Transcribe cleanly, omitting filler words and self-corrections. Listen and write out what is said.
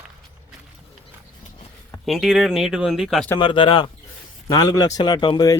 Interior నీట్గా ఉంది. Customer ధర 4,90,000.